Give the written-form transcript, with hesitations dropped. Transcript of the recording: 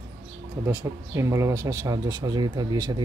তো দর্শক, প্রেম ভালোবাসা, সাহায্য সহযোগিতা, বিয়ে শাদী।